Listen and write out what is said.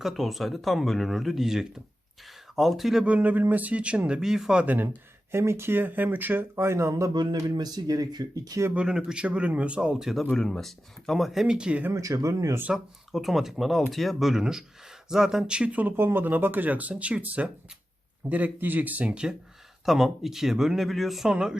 Kat olsaydı tam bölünürdü diyecektim. 6 ile bölünebilmesi için de bir ifadenin hem 2'ye hem 3'e aynı anda bölünebilmesi gerekiyor. 2'ye bölünüp 3'e bölünmüyorsa 6'ya da bölünmez. Ama hem 2'ye hem 3'e bölünüyorsa otomatikman 6'ya bölünür. Zaten çift olup olmadığına bakacaksın. Çiftse direkt diyeceksin ki tamam, 2'ye bölünebiliyor. Sonra